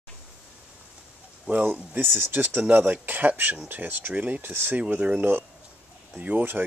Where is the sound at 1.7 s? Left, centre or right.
Right.